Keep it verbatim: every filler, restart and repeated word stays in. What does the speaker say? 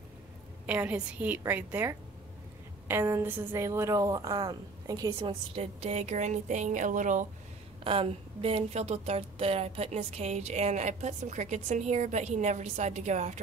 And his heat right there. And then this is a little, um, in case he wants to dig or anything, a little um, bin filled with dirt that I put in his cage. And I put some crickets in here, but he never decided to go after.